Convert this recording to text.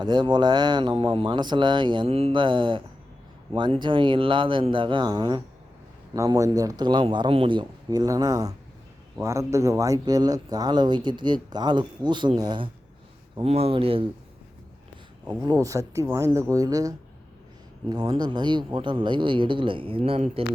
அதே போல் நம்ம மனசில் எந்த வஞ்சம் இல்லாத இருந்தால் தான் நம்ம இந்த இடத்துக்குலாம் வர முடியும். இல்லைன்னா வரத்துக்கு வாய்ப்பே இல்லை. காலை வைக்கிறதுக்கே கால் கூசுங்க, சும்மா கிடையாது. அவ்வளோ சக்தி வாய்ந்த கோயில். இங்கே வந்து லைவ் போட்டால் லைவை எடுக்கலை, என்னன்னு தெரியல.